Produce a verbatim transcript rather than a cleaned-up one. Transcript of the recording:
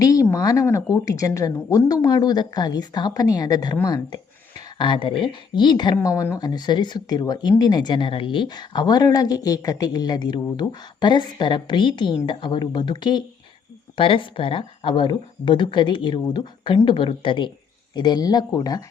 ಇಡೀ ಮಾನವನ ಕೋಟಿ ಜನರನ್ನು ಒಂದು ಮಾಡುವುದಕ್ಕಾಗಿ ಸ್ಥಾಪನೆಯಾದ ಧರ್ಮ ಅಂತೆ. ಆದರೆ ಈ ಧರ್ಮವನ್ನು ಅನುಸರಿಸುತ್ತಿರುವ ಇಂದಿನ ಜನರಲ್ಲಿ ಅವರೊಳಗೆ ಏಕತೆ ಇಲ್ಲದಿರುವುದು, ಪರಸ್ಪರ ಪ್ರೀತಿಯಿಂದ ಅವರು ಬದುಕೇ ಪರಸ್ಪರ ಅವರು ಬದುಕದೇ ಇರುವುದು ಕಂಡುಬರುತ್ತದೆ. ಇದೆಲ್ಲ ಕೂಡ.